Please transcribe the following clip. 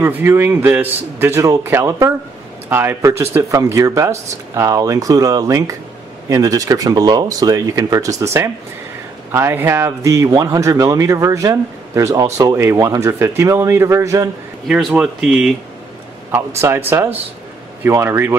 Reviewing this digital caliper, I purchased it from GearBest. I'll include a link in the description below so that you can purchase the same. I have the 100mm version. There's also a 150mm version. Here's what the outside says. If you want to read what